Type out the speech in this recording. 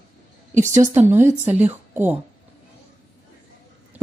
И все становится легко.